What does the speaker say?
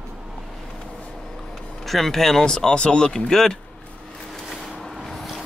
Trim panels also looking good.